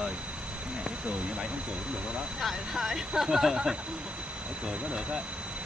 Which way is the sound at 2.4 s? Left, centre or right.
Centre.